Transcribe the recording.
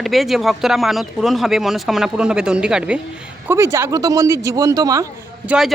কাটবে, যে ভক্তরা মানত পূরণ হবে, মনস্কামনা পূরণ হবে, দণ্ডি কাটবে। খুবই জাগ্রত মন্দির, জীবন্ত মা। জয়।